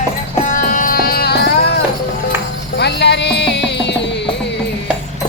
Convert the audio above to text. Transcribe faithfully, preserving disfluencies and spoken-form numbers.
Mallari.